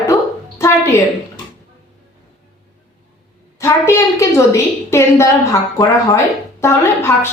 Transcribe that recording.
To 30n। 30n কে যদি 10 দ্বারা ভাগ করা হয়, তাহলে ভাগশেষ।